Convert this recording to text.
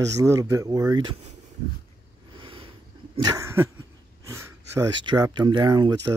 I was a little bit worried. So I strapped them down with